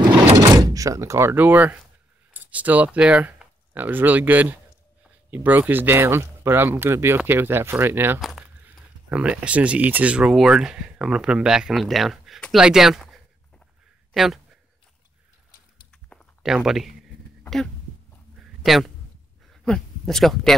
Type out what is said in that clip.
Shutting the car door. Still up there. That was really good. He broke his down, but I'm going to be okay with that for right now. As soon as he eats his reward, I'm going to put him back in the down. Lie down. Down. Down, buddy. Down. Down. Come on, let's go. Down.